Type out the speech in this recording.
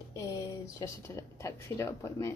Is just a tuxedo appointment.